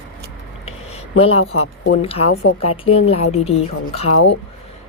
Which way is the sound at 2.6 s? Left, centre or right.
Centre.